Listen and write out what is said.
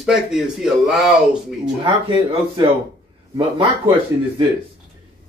Respect is he allows me to. How can, oh, so my question is this.